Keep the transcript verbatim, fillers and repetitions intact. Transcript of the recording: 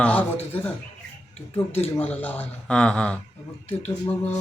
आग होते ते ना, ती टूप दिली मला लावायला. हां हां. मग तिथून मग.